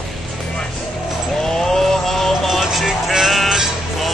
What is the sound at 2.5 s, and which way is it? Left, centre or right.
Music, centre.